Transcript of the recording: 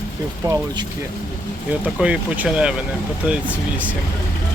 Півпалочки. І отакої почеревини по 38.